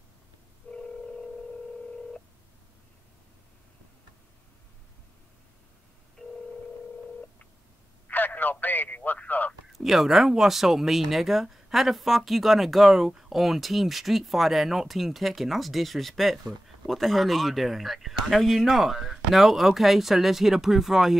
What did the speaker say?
Techno baby, what's up? Yo, don't what's up me, nigga. How the fuck you gonna go on Team Street Fighter and not Team Tekken? That's disrespectful. What the hell are you doing? No, you're not. No, okay, so let's hear the proof right here.